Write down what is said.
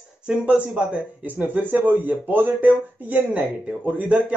Simple सी बात है, इसमें फिर से वो ये पॉजिटिव ये नेगेटिव, और इधर क्या।